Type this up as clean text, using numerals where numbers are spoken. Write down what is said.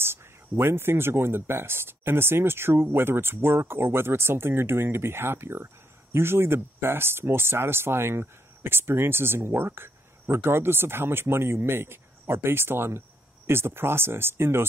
When things are going the best. And the same is true whether it's work or whether it's something you're doing to be happier. Usually the best, most satisfying experiences in work, regardless of how much money you make, are based on is the process in those